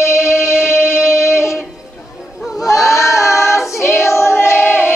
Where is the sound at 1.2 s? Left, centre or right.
Left.